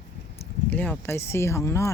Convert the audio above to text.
เลี้ยวไปสี่ห้องนอน